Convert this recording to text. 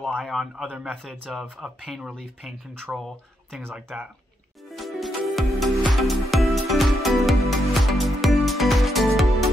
on other methods of pain relief, pain control, things like that.